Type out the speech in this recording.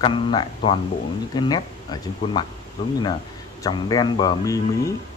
Căn lại toàn bộ những cái nét ở trên khuôn mặt, giống như là tròng đen, bờ mi mí.